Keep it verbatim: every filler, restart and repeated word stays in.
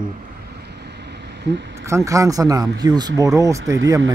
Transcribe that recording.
ข้างๆสนามฮิลส์โบโรสเตเดียม